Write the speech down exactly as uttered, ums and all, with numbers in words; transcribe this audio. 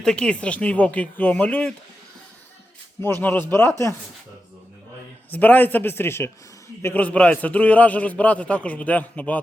Такий страшний вовк, як його малюють. Можна розбирати. Збирається швидше, як розбирається. Другий раз же розбирати також буде набагато.